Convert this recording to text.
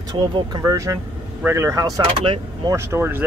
12 volt conversion, regular house outlet, more storage.